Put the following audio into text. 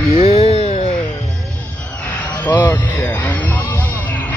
Yeah. Fuck yeah, homie.